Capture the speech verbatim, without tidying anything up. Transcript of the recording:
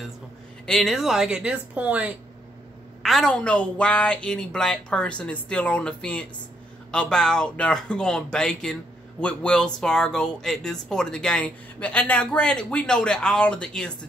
And it's like at this point, I don't know why any black person is still on the fence about going banking with Wells Fargo at this point of the game. And now, granted, we know that all of the institutions